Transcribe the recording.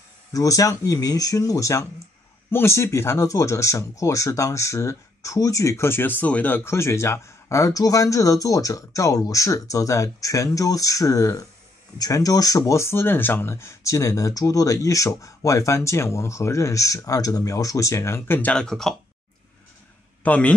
乳香一名熏陆香。《梦溪笔谈》的作者沈括是当时初具科学思维的科学家，而《诸藩志》的作者赵汝适则在泉州市舶司任上呢，积累了诸多的一手外藩见闻和认识，二者的描述显然更加的可靠。到明。